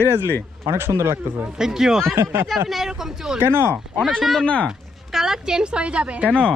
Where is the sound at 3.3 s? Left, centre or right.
Right.